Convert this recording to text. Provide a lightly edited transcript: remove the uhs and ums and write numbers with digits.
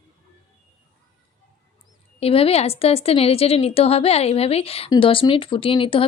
এভাবে আস্তে আস্তে নেড়ে চেড়ে নিতে হবে আর এভাবেই 10 মিনিট ফুটিয়ে নিতে হবে।